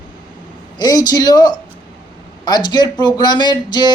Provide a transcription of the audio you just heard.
এই ছিল আজকের প্রোগ্রামের যে।